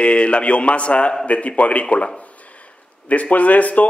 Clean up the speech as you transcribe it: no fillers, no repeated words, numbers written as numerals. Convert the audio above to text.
La biomasa de tipo agrícola. Después de esto,